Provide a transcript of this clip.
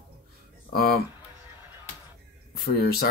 For your